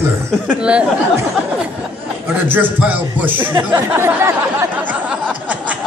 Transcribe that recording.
Or the drift pile bush. You know?